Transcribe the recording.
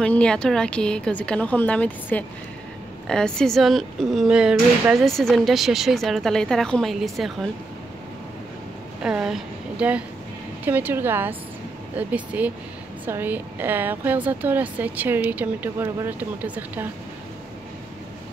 নিয়া তো রাখি, যেখানো কম দামে দিছে। সিজন, রবিবার যে সিজনটা শেষ অই যার, তাহলে তারা কমাই লিছে এখন। এটা টমেটোর গাছ, বিচি, সরি, কয়েক জাতর আছে, চেরি টমেটো, বড় বড় টমেটো যেটা।